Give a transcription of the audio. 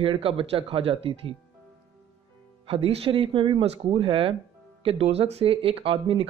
भेड़ का बच्चा खा जाती थी। हदीस शरीफ में भी मज़कूर है कि दोज़ख से एक आदमी।